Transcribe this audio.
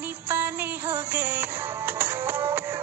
पानी हो गई।